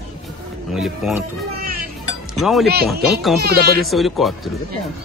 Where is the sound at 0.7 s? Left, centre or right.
Centre.